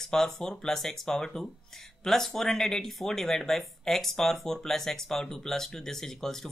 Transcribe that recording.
Power 4 plus x power 2 plus 484 divided by x power 4 plus x power 2 plus 2, this is equals to